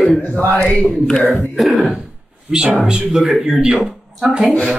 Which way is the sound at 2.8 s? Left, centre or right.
Centre.